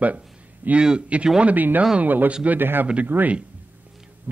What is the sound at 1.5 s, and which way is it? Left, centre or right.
A man's voice, right.